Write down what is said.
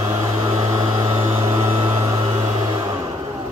(no speech)